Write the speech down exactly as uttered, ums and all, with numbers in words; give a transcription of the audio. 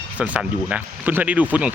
สั่นๆอยู่นะ เพื่อนๆได้ดูฟุตของ